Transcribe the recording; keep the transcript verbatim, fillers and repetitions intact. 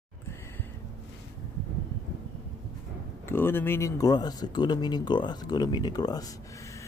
Golden Minion Grass, Golden Minion Grass, Golden Minion Grass.